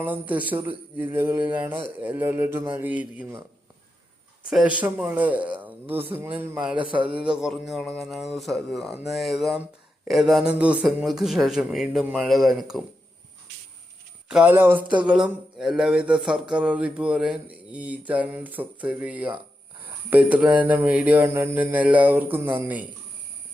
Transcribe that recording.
തൃശ്ശൂർ ജില്ലകളിലാണ് yellow alert നൽകിയിരിക്കുന്നത്. ശേഷമുള്ള ദിവസങ്ങളിൽ മഴ സാധ്യത കുറഞ്ഞു തുടങ്ങാനാണ് സാധ്യത. അന്ന് ഏതാനും ദിവസങ്ങൾക്ക് ശേഷം വീണ്ടും മഴ കനക്കും. കാലാവസ്ഥകളും എല്ലാവിധ സർക്കാർ അറിയിപ്പ് പറയാൻ ഈ ചാനൽ സബ്സ്ക്രൈബ് ചെയ്യുക. അപ്പോൾ ഇത്ര തന്നെ വീഡിയോ കണ്ടുകൊണ്ടിരുന്ന എല്ലാവർക്കും നന്ദി.